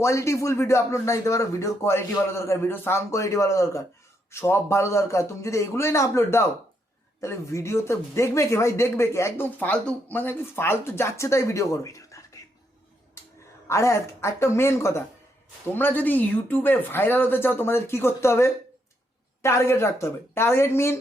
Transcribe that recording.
কোয়ালিটিফুল video upload না দিতে পারো, ভিডিওর কোয়ালিটি ভালো দরকার, video sound quality ভালো দরকার, সব ভালো দরকার। তুমি যদি এগুলোই না আপলোড দাও, তাহলে ভিডিওতে দেখবে কে ভাই, দেখবে কে? একদম ফালতু, মানে কি ফালতু যাচ্ছে তাই ভিডিও করো। আর হ্যাঁ, একটা মেন কথা, তোমরা যদি ইউটিউবে ভাইরাল হতে চাও, তোমাদের কি করতে হবে? টার্গেট রাখতে হবে। টার্গেট মিন।